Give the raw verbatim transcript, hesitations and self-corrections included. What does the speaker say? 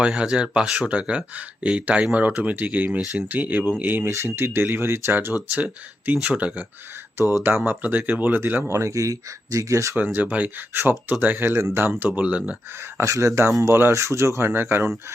ছয় হাজার পাঁচশো টাকা এই টাইমার অটোমেটিক এই মেশিনটি, এবং এই মেশিনটির ডেলিভারি চার্জ হচ্ছে তিনশো টাকা। তো দাম আপনাদেরকে বলে দিলাম। অনেকেই জিজ্ঞেস করেন যে ভাই সব তো দেখাইলেন, দাম তো বললেন না। আসলে দাম বলার সুযোগ হয় না, কারণ